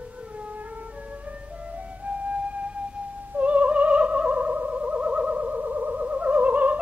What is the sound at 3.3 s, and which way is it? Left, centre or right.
Opera, right.